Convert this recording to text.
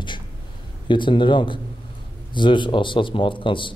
Եթե նրանք ձեր ասած մարդկանց։